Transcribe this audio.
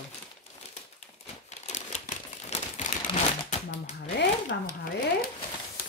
Bueno, vamos a ver, vamos a ver.